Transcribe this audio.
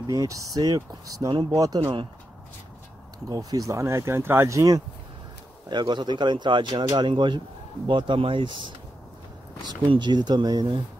Ambiente seco, senão não bota não. Igual eu fiz lá, né? Aí tem a entradinha. Aí agora só tem aquela entradinha na galinha, gosta de botar mais escondido também, né?